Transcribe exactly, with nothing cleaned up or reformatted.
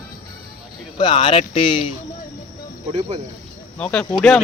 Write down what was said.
ഇപ്പൊ ആരട്ട്? നോക്കാം, കൂടിയാ.